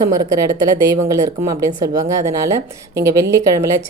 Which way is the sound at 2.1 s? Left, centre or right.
Right.